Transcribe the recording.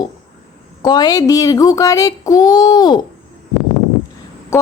কয়ে দীর্ঘকারে কু।